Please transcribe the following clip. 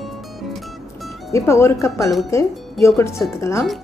இப்போ ஒரு கப் அளவுக்கு யோகர்ட் சேர்த்துக்கலாம்.